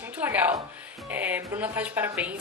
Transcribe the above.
Muito legal. Bruna tá de parabéns.